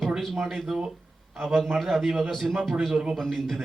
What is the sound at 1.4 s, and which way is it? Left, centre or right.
A man's voice, centre.